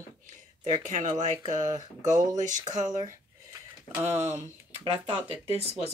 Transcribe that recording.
They're kind of like a goldish color. But I thought that this was